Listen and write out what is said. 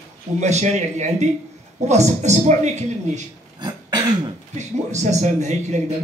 والمشاريع اللي عندي، والله أسبوع ما يكلمنيش. فيك مؤسسة مهيكله كذا.